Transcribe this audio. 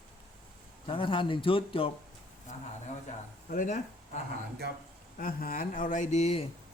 สังฆทานหนึ่งชุดจบ อาหารนะครับอาจารย์ อะไรนะ อาหารครับ อาหารเอาอะไรดี